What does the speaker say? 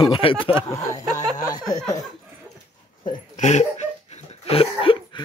Lai ta. Hai, hai, hai.